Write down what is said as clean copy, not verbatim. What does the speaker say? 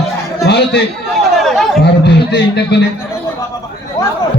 Maruti. Maruti. Maruti ಹಿಂದಕ್ಕೆ ಬನ್ನಿ.